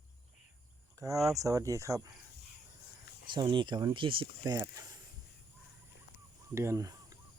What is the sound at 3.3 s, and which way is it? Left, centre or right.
Speech, centre.